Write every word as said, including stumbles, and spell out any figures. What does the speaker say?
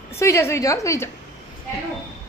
સુઈ જા, સુઈ જા, સુઈ જા.